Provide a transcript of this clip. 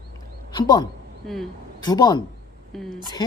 한 번, 두 번, 세.